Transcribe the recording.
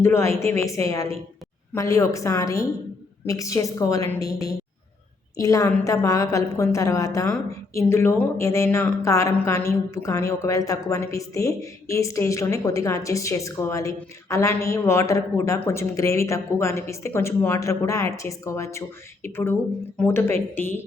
ఇందులో అయితే వేసేయాలి. మళ్ళీ ఒకసారి మిక్స్ చేసుకోవాలండి. ఇలా అంతా బాగా కలుపుకున్న తర్వాత ఇందులో ఏదైనా కారం కానీ ఉప్పు కానీ ఒకవేళ తక్కువ అనిపిస్తే ఈ స్టేజ్లోనే కొద్దిగా అడ్జస్ట్ చేసుకోవాలి. అలానే వాటర్ కూడా కొంచెం గ్రేవీ తక్కువగా అనిపిస్తే కొంచెం వాటర్ కూడా యాడ్ చేసుకోవచ్చు. ఇప్పుడు మూత పెట్టి.